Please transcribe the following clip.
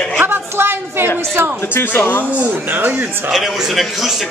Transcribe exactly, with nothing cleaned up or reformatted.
How about Sly and the Family Stone? The two songs. Ooh, now you're talking. And it was an acoustic.